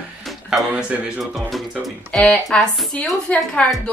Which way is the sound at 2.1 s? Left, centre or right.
Centre.